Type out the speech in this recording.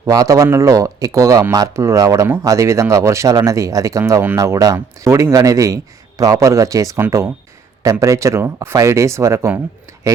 వాతావరణంలో ఎక్కువగా మార్పులు రావడము, అదేవిధంగా వర్షాలు అనేది అధికంగా ఉన్నా కూడా బ్రూడింగ్ అనేది ప్రాపర్గా చేసుకుంటూ టెంపరేచరు 5 డేస్ వరకు.